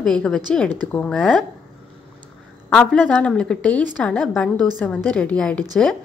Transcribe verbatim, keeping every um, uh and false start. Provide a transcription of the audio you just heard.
வேக வச்சு எடுத்துக்கோங்க. அவ்வளோதான், நம்மளுக்கு டேஸ்டான பன் தோசை வந்து ரெடி ஆயிடுச்சு.